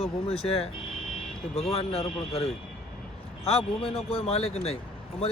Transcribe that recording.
ભૂમિ છે એ ભગવાનને અર્પણ કરવી. આ ભૂમિનો કોઈ માલિક નહીં. અમારી.